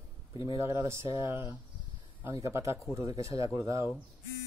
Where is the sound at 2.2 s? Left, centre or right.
Right.